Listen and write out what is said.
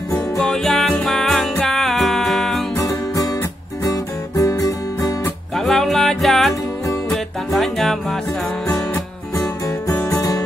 Goyang manggang. Kalaulah jatuh, tandanya masak.